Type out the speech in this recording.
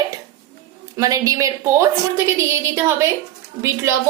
মানে ডিমের পোচ। উপর থেকে দিয়ে দিতে হবে বিট লবণ।